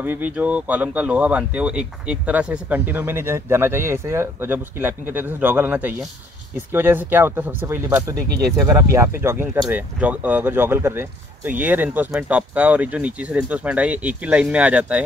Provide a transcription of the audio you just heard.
कभी भी जो कॉलम का लोहा बांधते हो एक तरह से ऐसे कंटिन्यू में नहीं जाना चाहिए, ऐसे जब उसकी लैपिंग करते हैं तो जॉगल आना चाहिए। इसकी वजह से क्या होता है, सबसे पहली बात तो देखिए, जैसे अगर आप यहाँ पे जॉगिंग कर रहे हैं, अगर जॉगल कर रहे हैं तो ये रेनफोर्समेंट टॉप का और ये जो नीचे से रेनफोर्समेंट है ये एक ही लाइन में आ जाता है।